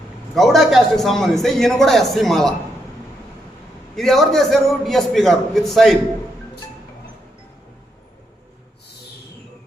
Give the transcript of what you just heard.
గౌడ క్యాస్ట్కి సంబంధిస్తే ఈయన కూడా ఎస్సీ మాల. ఇది ఎవరు చేశారు? డిఎస్పి గారు విత్ సైన్.